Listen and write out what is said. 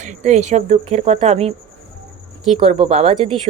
তো এসব দুঃখের কথা আমি কী করব? বাবা যদি।